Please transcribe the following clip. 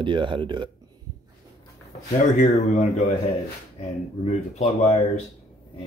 Idea how to do it. So now we're here, we want to go ahead and remove the plug wires.